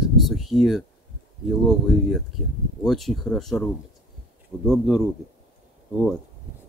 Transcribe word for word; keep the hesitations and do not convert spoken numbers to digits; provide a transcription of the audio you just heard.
сухие еловые ветки. Очень хорошо рубит, удобно рубит. Вот.